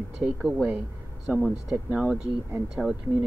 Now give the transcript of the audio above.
Take away someone's technology and telecommunications.